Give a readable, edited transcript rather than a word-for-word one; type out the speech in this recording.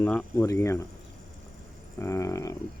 മുരിങ്ങയാണ്.